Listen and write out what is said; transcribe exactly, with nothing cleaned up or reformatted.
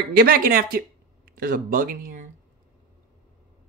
Get back in F two. There's a bug in here.